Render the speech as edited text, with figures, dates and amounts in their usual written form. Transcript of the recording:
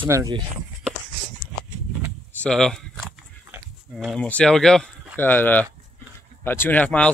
Some energy. So we'll see how we go. Got about 2.5 miles.